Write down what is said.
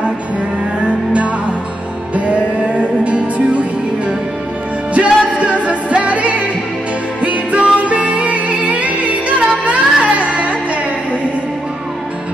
I cannot bear to hear. Just 'cause I said it, he don't mean that I meant it.